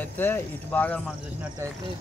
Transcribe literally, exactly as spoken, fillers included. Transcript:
అయితే ఇటు భాగాలు మనం చూసినట్టయితే.